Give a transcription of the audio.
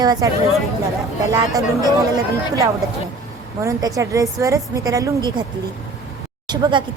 देवाचा ड्रेस घेतला होता. त्याला आता लुंगी घालायला बिलकुल आवडत नाही, म्हणून त्याच्या ड्रेसवरच मी त्याला लुंगी घातली. बघा किती.